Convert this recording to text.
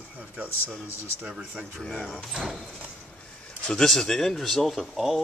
I've got set as just everything for now. So this is the end result of all